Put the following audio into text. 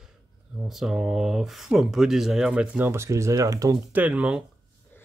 On s'en fout un peu des AR maintenant parce que les AR elles tombent tellement.